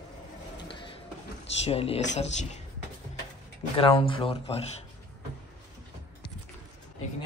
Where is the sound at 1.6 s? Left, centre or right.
Left.